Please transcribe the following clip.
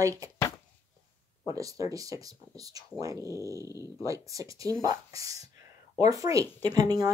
Like, what is 36 minus 20, like 16 bucks or free, depending on.